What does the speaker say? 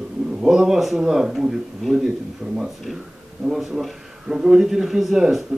Голова села будет владеть информацией. Голова села. Руководители хозяйств.